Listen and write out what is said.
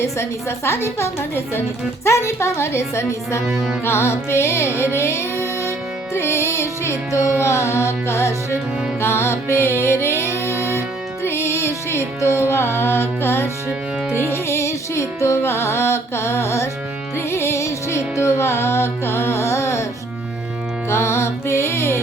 সা নি সা সা নি পা মা রে সা নি সা নি পা মা রে সা নি সা। কাঁপে রে তৃষিত আকাশ, কাঁপে রে তৃষিত আকাশ, তৃষিত আকাশ, তৃষিত আকাশ, কাঁপে।